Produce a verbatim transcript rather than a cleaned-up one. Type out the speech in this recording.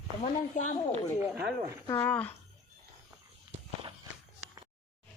મને એમ કે આમ પૂછ્યું. હાલો. હા.